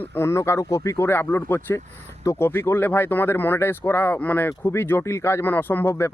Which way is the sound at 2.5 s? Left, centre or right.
Left.